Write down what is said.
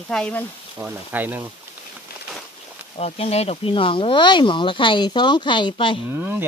ไข่มัน อ๋อ นั่นไข่หนึ่ง ออกจังไดดอกพี่น้องเอ้ย หม่องละไข่สองไข่ไป เดี๋